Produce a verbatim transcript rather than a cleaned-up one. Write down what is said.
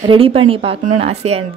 Ready பண்ணி பார்க்கணுன்னு ஆசையாக இருந்தது.